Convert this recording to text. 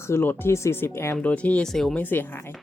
คือโหลดที่ 40 แอมป์โดยที่เซลล์ไม่เสียหาย